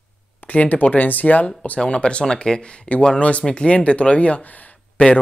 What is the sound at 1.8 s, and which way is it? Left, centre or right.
Speech, left.